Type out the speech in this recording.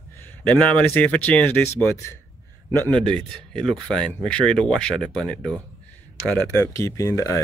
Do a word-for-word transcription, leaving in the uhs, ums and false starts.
Them normally say if you change this, but nothing to do it. It look fine. Make sure you the washer upon it though, 'cause that help keep in the oil.